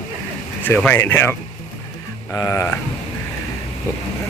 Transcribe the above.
เสิร์ฟให้นะครับ